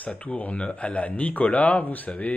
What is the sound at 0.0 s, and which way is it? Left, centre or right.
Speech, left.